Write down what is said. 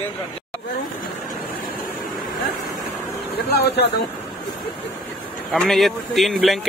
कितना ओछा दूं? हमने ये 3 ब्लैंकेट।